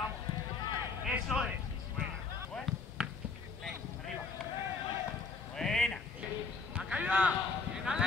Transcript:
Eso es. Buena. Venga, arriba. Buena. ¡La caída!